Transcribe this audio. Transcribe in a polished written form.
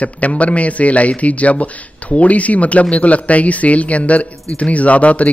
सितंबर में ये सेल आई थी जब थोड़ी सी मतलब मेरे को लगता है कि सेल के अंदर इतनी ज़्यादा तरीके।